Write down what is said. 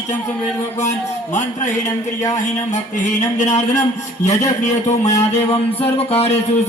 संवेद भगवान। मंत्रहीनं क्रियाहीनं भक्तिहीनं जनार्दनं यज क्रियतो मया देवं सर्वकार्येषु।